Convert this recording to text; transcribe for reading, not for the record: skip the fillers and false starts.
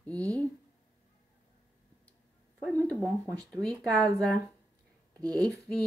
E foi muito bom construir casa, criei filhos.